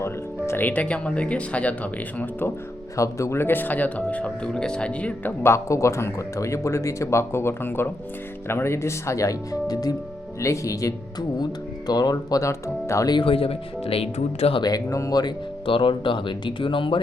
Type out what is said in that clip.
তাহলে এটাকে আমাদেরকে সাজাতে হবে, এই সমস্ত শব্দগুলোকে সাজাতে হবে, শব্দগুলোকে সাজিয়ে একটা বাক্য গঠন করতে হবে। যে বলে দিয়েছে বাক্য গঠন করো, তাহলে আমরা যদি সাজাই, যদি লিখি যে দুধ তরল পদার্থ, তাহলেই হয়ে যাবে। তাহলে এই দুধটা হবে 1 নম্বরে, তরলটা হবে দ্বিতীয় নম্বরে।